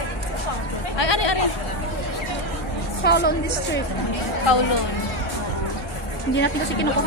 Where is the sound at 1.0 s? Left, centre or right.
Left.